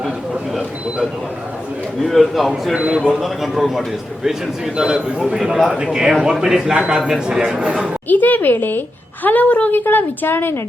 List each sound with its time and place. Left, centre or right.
2.0 s a man's voice: centre
2.7 s speech: centre
3.2 s speech: centre
8.0 s a woman's voice: left
9.7 s a woman's voice: left